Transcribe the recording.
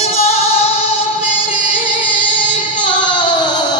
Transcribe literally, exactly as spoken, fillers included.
मेरे।